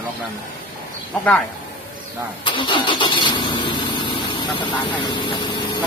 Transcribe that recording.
ล็อกได้ไหม ล็อกได้ ได้ ถ้าสตาร์ทให้มัน